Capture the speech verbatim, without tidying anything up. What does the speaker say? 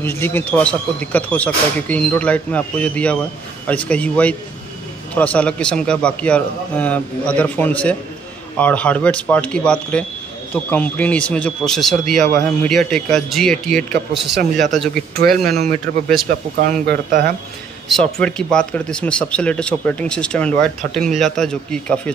बिजली में थोड़ा सा आपको दिक्कत हो सकता है, क्योंकि इंडोर लाइट में आपको ये दिया हुआ है और इसका यू आई थोड़ा सा अलग किस्म का है बाकी अदर फ़ोन से। और हार्डवेयर पार्ट की बात करें तो कंपनी ने इसमें जो प्रोसेसर दिया हुआ है मीडियाटेक का जी एटी एट का प्रोसेसर मिल जाता है, जो कि ट्वेल्व नैनोमीटर पर बेस पे आपको काम करता है। सॉफ्टवेयर की बात करें तो इसमें सबसे latest operating system Android thirteen मिल जाता है, जो कि काफ़ी।